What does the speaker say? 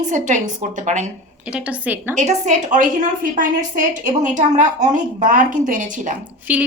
সেটটা ইউজ করতে পারেন। এটা একটা সেট না? এটা সেট, অরিজিনাল ফিলিপাইনের সেট, এবং এটা আমরা অনেকবার কিন্তু এনেছিলাম।